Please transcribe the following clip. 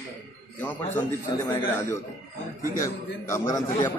तेव्हा पण संदीप शिंदे माझ्याकडे आले होते. ठीक आहे, कामगारांसाठी आपण.